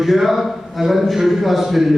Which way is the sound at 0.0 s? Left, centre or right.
Centre.